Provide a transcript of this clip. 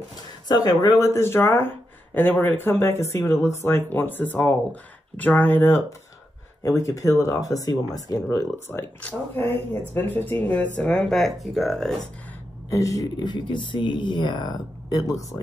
So, okay, we're gonna let this dry, and then we're gonna come back and see what it looks like once it's all dried up, and we can peel it off and see what my skin really looks like. Okay, it's been 15 minutes and I'm back, you guys. If you can see, yeah, it looks like